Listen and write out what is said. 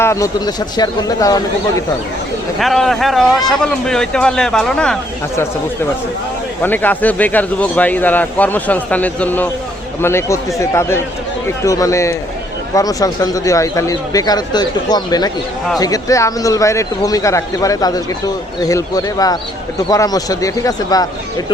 নতুনদের সাথে শেয়ার করলে তারা অনেক উপকৃত হবে। হ্যাঁ, স্বাবলম্বী হইতে পারলে ভালো না। আচ্ছা আচ্ছা, বুঝতে পারছি। অনেক আছে বেকার যুবক ভাই যারা কর্মসংস্থানের জন্য মানে করতেছে, তাদের একটু মানে কর্মসংস্থান যদি হয় তাহলে বেকারত্ব একটু কমবে নাকি? হ্যাঁ। সেক্ষেত্রে আমিনুল ভাইয়ের একটু ভূমিকা রাখতে পারে, তাদেরকে একটু হেল্প করে বা একটু পরামর্শ দিয়ে, ঠিক আছে, বা একটু।